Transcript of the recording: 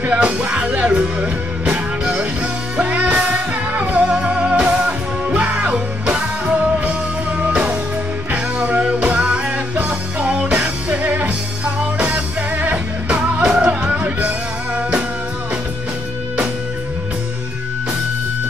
変われる。